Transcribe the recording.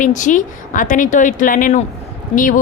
అతనితో ఇట్లనెను, నీవు.